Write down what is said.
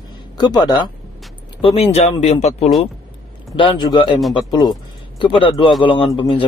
Kepada peminjam B40 dan juga M40. Kepada dua golongan peminjam.